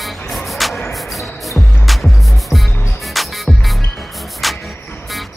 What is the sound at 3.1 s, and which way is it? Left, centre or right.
Music, centre.